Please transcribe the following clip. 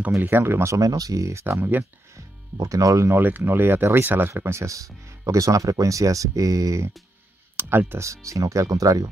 milihenrios más o menos, y está muy bien, porque no le aterriza las frecuencias, lo que son las frecuencias altas, sino que al contrario,